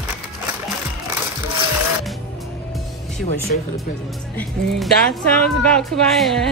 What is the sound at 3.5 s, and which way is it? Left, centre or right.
Speech, left.